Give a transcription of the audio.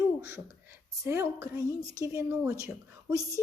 Це український віночок. Усі